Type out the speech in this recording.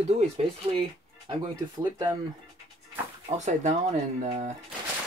Do is basically I'm going to flip them upside down and